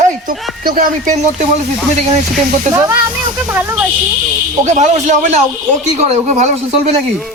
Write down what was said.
এই তোকে আমি প্রেম করতে বলেছি, তুমি এখানে এসে প্রেম করতেছো? বাবা, আমি ওকে ভালোবাসি। ওকে ভালোবাসলে হবে না, ও কি করে? ওকে ভালোবাসলে চলবে নাকি?